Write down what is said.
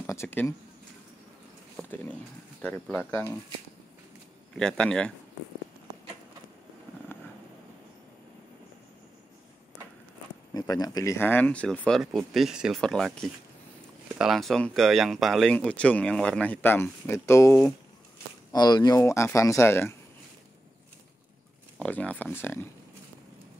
Pajekin seperti ini. Dari belakang kelihatan ya. Ini banyak pilihan, silver, putih, silver lagi. Kita langsung ke yang paling ujung, yang warna hitam. Itu all new Avanza ya. All new Avanza ini.